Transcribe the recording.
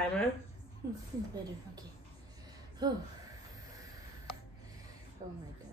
Timer. Better, okay. Oh. Oh my God.